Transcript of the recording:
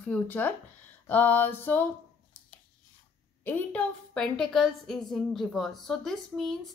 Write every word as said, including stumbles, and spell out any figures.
Future. Uh, so Eight of Pentacles is in reverse. So this means